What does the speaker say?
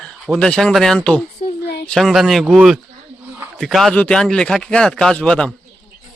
उद्या शेंगदाणे आणतो, शेंगदाणे, गुळ, ते काजू ते आणलेले खा की घरात, काजू बदाम.